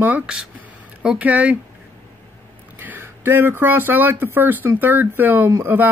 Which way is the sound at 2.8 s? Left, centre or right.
Right.